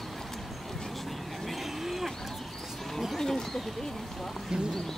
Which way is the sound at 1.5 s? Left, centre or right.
Centre.